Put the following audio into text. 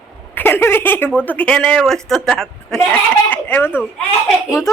খেয়ে নেবি? ভুতু খেয়ে নেবে বলছি তো, থাক। এ ভুতু, ভুতু।